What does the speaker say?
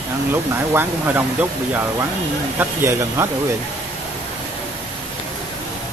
Ăn lúc nãy quán cũng hơi đông chút, bây giờ quán khách về gần hết rồi quý vị.